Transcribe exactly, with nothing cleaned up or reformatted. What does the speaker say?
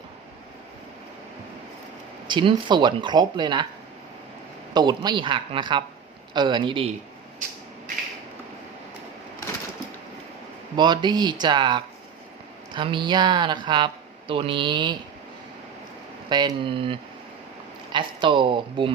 ชิ้นส่วนครบเลยนะ ตูดไม่หักนะครับ เออ อันนี้ดี body จาก ทามิยานะครับ ตัวนี้ เป็น Astro Boom.